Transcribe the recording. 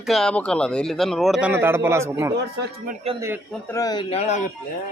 ಆಗ್ಬೇಕಲ್ಲ ಅದು. ಇಲ್ಲಿ ತನ ರೋಡ್ ತನ ತಾಡಪಾಲ ಹಾಸ್ಬೇಕು ನೋಡು. ರೋಡ್ ಸ್ವಚ್ಛ ಮಾಡ್ಕೊಂಡು ಕುಂತ್ರ ನೆರಳಾಗುತ್ತೆ.